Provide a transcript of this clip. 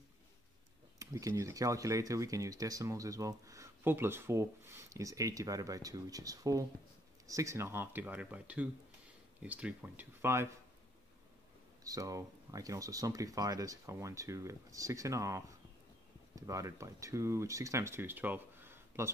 We can use a calculator, we can use decimals as well. 4 plus 4 is 8 divided by 2, which is 4. 6.5 divided by 2 is 3.25. So I can also simplify this if I want to. 6.5 divided by 2, which 6 times 2 is 12, plus